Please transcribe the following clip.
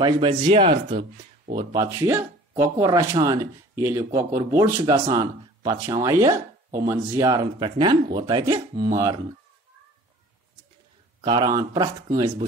بجہِ بجہِ زیارتہٕ۔ اور پتہٕ چھُ یہِ کۄکُر رچھان۔ ییٚلہِ یہِ کۄکُر بوٚڑ چھُ گژھان، پتہٕ چھُ یِوان یہِ یِمن زیارن پٮ۪ٹھ نِنہٕ اور تتہِ مارنہٕ۔ کران پرٛٮ۪تھ کٲنٛسہِ۔